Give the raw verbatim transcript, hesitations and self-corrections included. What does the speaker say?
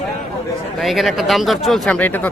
না, এখানে একটা দাম দর চলছে, আমরা এটা তো।